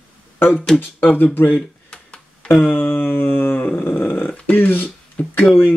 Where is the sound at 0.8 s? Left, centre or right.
Left.